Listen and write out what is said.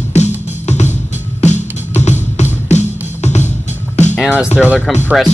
And let's throw the compressor.